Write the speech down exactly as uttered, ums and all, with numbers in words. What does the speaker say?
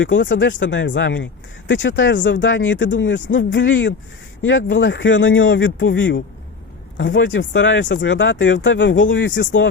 І коли сидиш ти на екзамені, ти читаєш завдання і ти думаєш: ну блін, як би легко я на нього відповів. А потім стараєшся згадати, і в тебе в голові всі слова.